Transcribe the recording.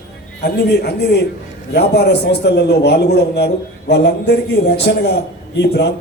అన్ని వ్యాపార సంస్థలలో వాళ్ళు కూడా ఉన్నారు. వాళ్ళందరికీ రక్షణగా ఈ ప్రాంతం.